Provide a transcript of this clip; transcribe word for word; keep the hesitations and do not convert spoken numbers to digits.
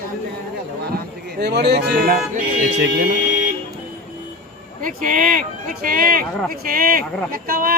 एकशे एक लेना. एकशे एक, एकशे एक, एकशे एक, एकावन्न.